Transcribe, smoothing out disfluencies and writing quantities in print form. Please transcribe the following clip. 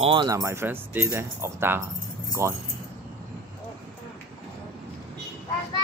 On, my friends, stay there. Okta gone.